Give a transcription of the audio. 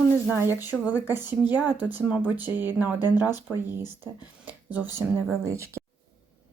Не знаю, якщо велика сім'я, то це, мабуть, і на один раз поїсти. Зовсім невеличке.